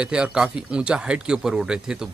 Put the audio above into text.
थे और काफ़ी ऊंचा हाइट के ऊपर उड़ रहे थे। तो।